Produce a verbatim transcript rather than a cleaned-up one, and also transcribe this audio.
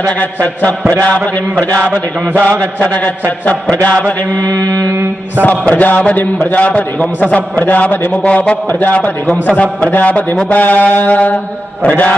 गच्छत्स प्रजापतिं प्रजापतिकं सो गच्छत गच्छत्स प्रजापतिम् स प्रजापतिं प्रजापतिगुं स स प्रजापतिमुपोप प्रजापतिगुं स स प्रजापतिमुप। प्रजा।